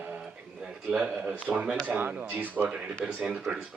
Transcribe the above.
இந்த இடத்துல stone bench and G squad ரெண்டு பேரும் சேர்ந்து ப்ரொடியூஸ்.